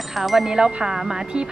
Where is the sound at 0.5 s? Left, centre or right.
Right.